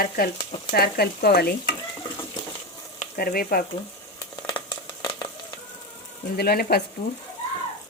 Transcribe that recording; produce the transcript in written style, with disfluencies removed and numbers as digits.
ఒకసారి కలుపుకోవాలి. కరివేపాకు, ఇందులోనే పసుపు.